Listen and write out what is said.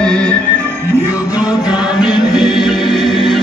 You'll go down in history.